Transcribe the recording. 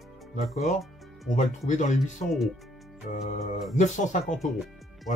D'accord? On va le trouver dans les 800 euros. 950 euros.